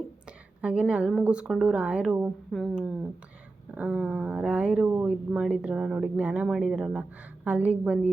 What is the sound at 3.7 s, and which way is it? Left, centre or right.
Speech, centre.